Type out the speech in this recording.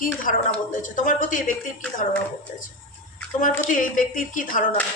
কি ধারণা বদলেছে? তোমার প্রতি এই ব্যক্তির কি ধারণা বদলেছে? তোমার প্রতি এই ব্যক্তির কি ধারণা?